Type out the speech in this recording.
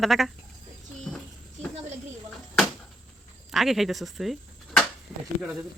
টাকা। চিজ না বলে গ্রিল বলো। আগে খাইতেছিস তুই।